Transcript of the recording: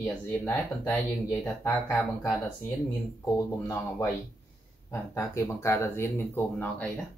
អាស៊ានដែរប៉ុន្តែយើងនិយាយថាតើការបង្កើតអាស៊ានមានគោលបំណងអ្វីបាទតើគេបង្កើតអាស៊ានមានគោលបំណងអីណា?